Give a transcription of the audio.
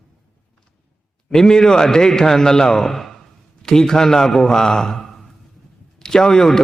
မိမိတို့အဓိဋ္ဌာန်သလောက်ဒီခန္ဓာကိုယ်ဟာကြောက်ရွံ့။